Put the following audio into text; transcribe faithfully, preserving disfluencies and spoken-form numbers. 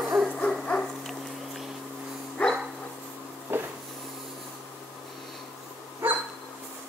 (no speech)